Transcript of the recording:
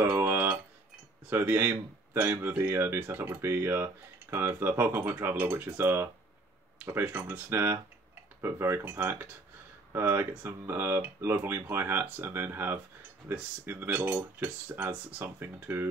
So the aim of the new setup would be kind of the Pearl Component Traveller, which is a bass drum and a snare, but very compact. Get some low volume hi-hats, and then have this in the middle just as something to